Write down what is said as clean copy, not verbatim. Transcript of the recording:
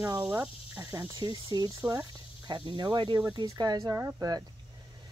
All up, I found two seeds left. Had no idea what these guys are, but